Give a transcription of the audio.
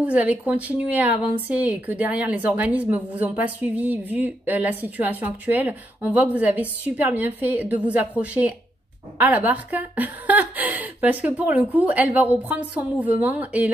Vous avez continué à avancer et que derrière les organismes vous ont pas suivi vu la situation actuelle, on voit que vous avez super bien fait de vous accrocher à la barque parce que pour le coup, elle va reprendre son mouvement et